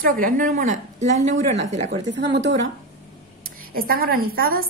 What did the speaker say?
Que las neuronas de la corteza motora están organizadas